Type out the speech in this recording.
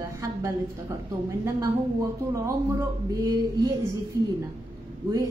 حبة اللي افتكرتهم، إنما هو طول عمره بيأذي فينا.